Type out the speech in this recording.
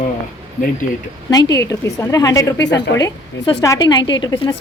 98. 98 rupees ಅಂದರೆ 100 rupees ಅಂದ್ಕೊಳ್ಳಿ. So starting 98 ರುಪೀಸಿಂದ.